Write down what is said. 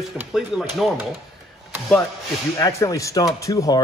Completely like normal, but if you accidentally stomp too hard,